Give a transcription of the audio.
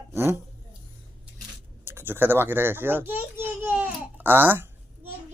হুম, কিছু খেতে বাকি রেখেছি আর?